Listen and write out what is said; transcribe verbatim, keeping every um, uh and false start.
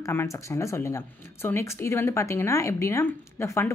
Comment செக்ஷனில் சொல்லுங்கள். So next இது வந்து பார்த்தீங்கன்னா எப்படின்னா இந்த ஃபண்ட்.